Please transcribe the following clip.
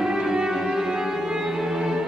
(no speech)